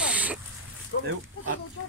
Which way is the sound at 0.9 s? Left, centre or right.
Left.